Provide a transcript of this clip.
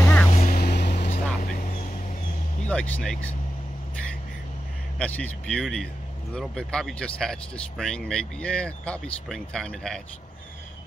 House. Stop it. You like snakes. Now she's beauty. A little bit, probably just hatched this spring, maybe. Yeah, probably springtime it hatched.